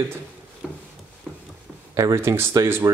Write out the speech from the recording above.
Everything stays where